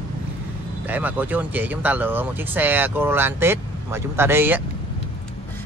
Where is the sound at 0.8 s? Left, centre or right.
Centre.